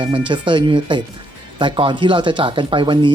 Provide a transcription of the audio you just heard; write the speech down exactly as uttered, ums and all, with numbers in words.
แมนเชสเตอร์ยูไนเต็ดแต่ก่อนที่เราจะจากกันไปวันนี้